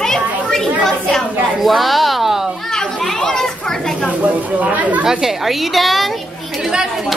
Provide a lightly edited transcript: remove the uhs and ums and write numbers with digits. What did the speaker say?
I have 30 bucks out. Wow. Out of all those cards I got. Okay, are you done?